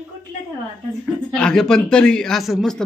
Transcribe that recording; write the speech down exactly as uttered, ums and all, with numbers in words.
कुठलं ठेवा आता? अगं पण तरी असं मस्त.